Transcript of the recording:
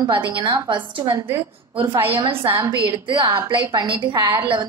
பார்த்தீங்கன்னா ஃபர்ஸ்ட் வந்து ஒரு 5 ml shampoo எடுத்து அப்ளை பண்ணிட்டு ஹேரில் வந்து.